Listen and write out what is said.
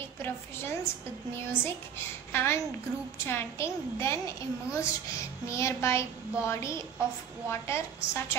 Professions with music and group chanting, then immersed nearby body of water such